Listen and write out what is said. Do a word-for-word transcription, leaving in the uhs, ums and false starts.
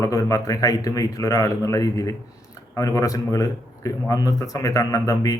വരുമ്പോൾ അത്രയും ഹൈറ്റും വെയിറ്റുള്ള ഒരാൾ എന്നുള്ള രീതിയിൽ അവന് കുറേ സിനിമകൾ അന്നത്തെ സമയത്ത് അണ്ണൻ തമ്പി.